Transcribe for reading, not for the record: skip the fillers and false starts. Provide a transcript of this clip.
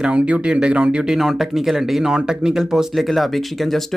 Ground duty ഉണ്ട്, ground duty non technical ഉണ്ട്. ഈ നോൺ ടെക്നിക്കൽ പോസ്റ്റിലേക്കെല്ലാം അപേക്ഷിക്കാൻ ജസ്റ്റ്